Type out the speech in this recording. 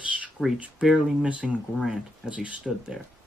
Screech, barely missing Grant as he stood there.